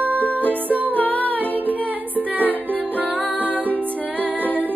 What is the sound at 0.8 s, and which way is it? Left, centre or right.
Music, left.